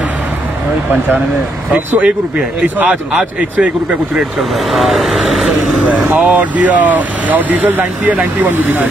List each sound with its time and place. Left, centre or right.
2.0 s speech: right
2.9 s a man's voice: centre
4.4 s speech: centre
5.9 s speech: right
8.5 s speech: right